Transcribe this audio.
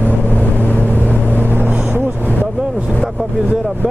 Susto, tá vendo? Se tá com a viseira aberta.